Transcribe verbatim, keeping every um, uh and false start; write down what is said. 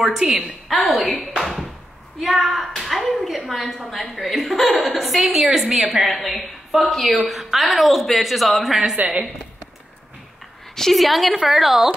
fourteen. Emily. Yeah, I didn't get mine until ninth grade. Same year as me, apparently. Fuck you. I'm an old bitch is all I'm trying to say. She's young and fertile.